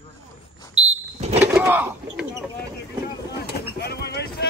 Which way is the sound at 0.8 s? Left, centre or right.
Centre.